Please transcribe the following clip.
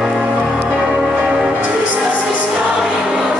Jesus is coming.